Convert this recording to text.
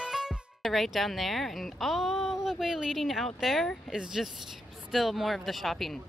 Right down there and all the way leading out there is just still more of the shopping.